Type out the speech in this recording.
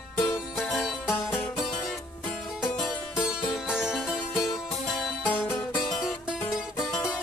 (no speech)